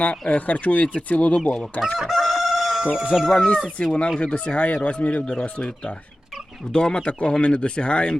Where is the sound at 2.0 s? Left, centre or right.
Centre.